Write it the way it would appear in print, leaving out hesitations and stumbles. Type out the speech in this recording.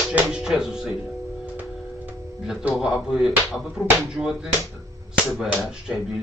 Ще і ще зусилля для того, аби пробуджувати себе ще більше.